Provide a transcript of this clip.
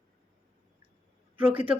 প্রকৃত।